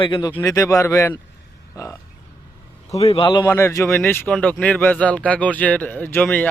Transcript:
কিন্তু নিতে পারবেন। খুবই ভালো মানের জমি, নিষ্কণ্টক নির্ভেজাল কাগজের জমি।